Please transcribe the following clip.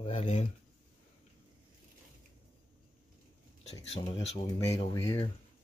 That in. Take some of this what we made over here.